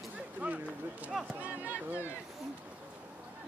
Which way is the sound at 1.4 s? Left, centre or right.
Right.